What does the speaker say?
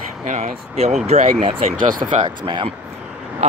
You know, it's the old dragnet thing, just the facts, ma'am.